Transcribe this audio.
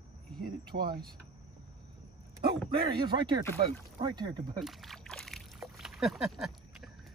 He hit it twice. Oh, there he is, right there at the boat. Right there at the boat.